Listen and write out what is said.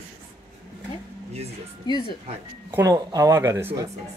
柚子ですね。柚子。はい。この泡がですか？そうです、そうです。